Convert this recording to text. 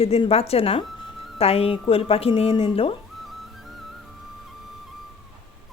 দিন বাঁচে না, তাই কোয়েল পাখি নিয়ে নিল।